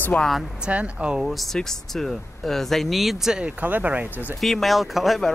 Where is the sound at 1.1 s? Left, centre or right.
Centre.